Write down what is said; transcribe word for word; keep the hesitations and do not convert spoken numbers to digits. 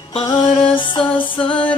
Para sa sarili.